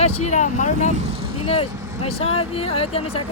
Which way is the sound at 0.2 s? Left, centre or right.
Left.